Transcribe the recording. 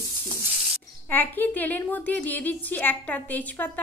একই তেলের মধ্যে দিয়ে দিচ্ছি একটা তেজপাতা।